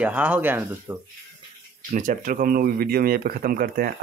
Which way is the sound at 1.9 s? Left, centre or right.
Right.